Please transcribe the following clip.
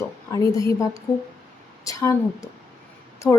आणि दहीभात खूप छान होतो. थोडं.